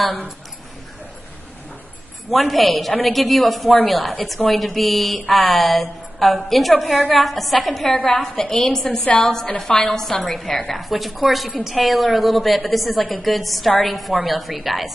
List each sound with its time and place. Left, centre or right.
2.3 s a woman's voice: centre
8.8 s a woman's voice: left
9.2 s a woman's voice: centre